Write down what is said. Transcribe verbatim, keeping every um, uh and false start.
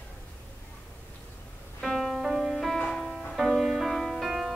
(no speech)